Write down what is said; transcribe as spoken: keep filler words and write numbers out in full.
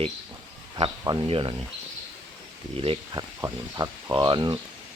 กพักผ่อนอยู่นะนี่ ตีเล็กพักผ่อนพักผ่อน